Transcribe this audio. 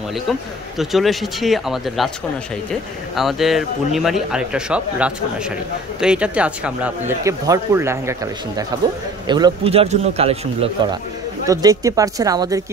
আলাইকুম। তো চলে এসেছি আমাদের রাজকন্যা শাড়িতে, আমাদের পূর্ণিমারই আরেকটা শপ রাজকন্যা শাড়ি। তো এটাতে আজকে আমরা আপনাদেরকে ভরপুর লেহেঙ্গা কালেকশন দেখাবো। এগুলো পূজার জন্য কালেকশনগুলো করা। তো দেখতে পারছেন আমাদের।